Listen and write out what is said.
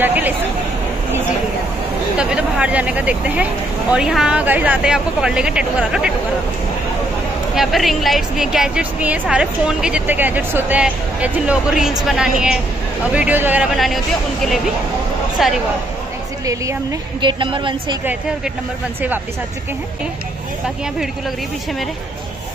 जाके ले सकते हैं ईजीली। तो अभी तो बाहर जाने का देखते हैं। और यहाँ गाइस आते हैं आपको पकड़ लेंगे, टैटू करा लो, टैटू करा लो। यहाँ पर रिंग लाइट्स भी हैं, गैजेट्स भी हैं, सारे फ़ोन के जितने गैजेट्स होते हैं या जिन लोगों को रील्स बनानी है और वीडियोज़ वगैरह बनानी होती है उनके लिए भी सारी बात। एग्जिट ले ली हमने, गेट नंबर 1 से ही गए थे और गेट नंबर 1 से ही वापस आ चुके हैं। बाकी यहाँ भीड़ क्यों लग रही है पीछे मेरे?